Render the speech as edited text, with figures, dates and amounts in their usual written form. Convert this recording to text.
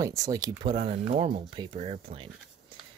Points like you put on a normal paper airplane.